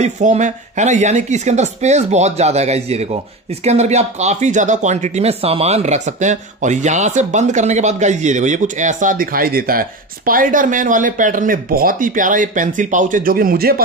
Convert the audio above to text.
Foam है, है ना, यानी कि इसके अंदर स्पेस बहुत ज्यादा है गाइस। ये देखो इसके अंदर भी आप काफी ज्यादा क्वांटिटी में सामान रख सकते हैं। और यहां से बंद करने के बाद गाइस ये देखो ये कुछ ऐसा दिखाई देता है, स्पाइडरमैन वाले पैटर्न में बहुत ही प्यारा ये पेंसिल पाउच है, जो कि मुझे।